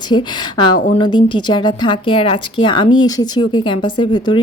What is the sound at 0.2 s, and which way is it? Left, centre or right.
Speech, centre.